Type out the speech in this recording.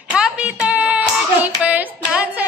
Happy 31st.